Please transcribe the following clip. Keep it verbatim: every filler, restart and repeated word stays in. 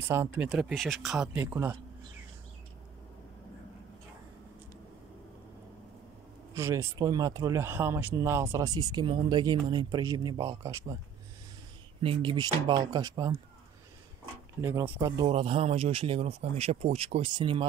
Сантиметр пешаш қат мекунад. Жестои материали ҳамаш нағз, российский мондагӣ. Мана ин прижимный балкаш ба, ин гибичный балкаш ба регулировка дорад, ҳама ҷояш регулировка меша. Почкои синима.